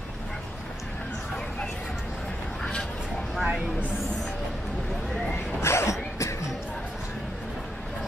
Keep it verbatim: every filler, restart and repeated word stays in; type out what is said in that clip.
Mas...